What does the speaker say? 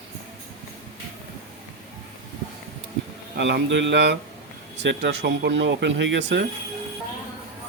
আলহামদুলিল্লাহ, সেটটা সম্পূর্ণ ওপেন হয়ে গেছে।